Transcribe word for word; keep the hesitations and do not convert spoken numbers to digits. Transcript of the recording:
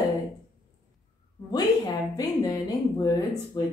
We have been learning words with.